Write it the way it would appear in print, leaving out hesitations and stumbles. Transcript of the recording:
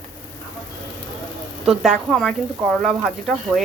তো দেখো আমার কিন্তু করলা ভাজিটা হয়ে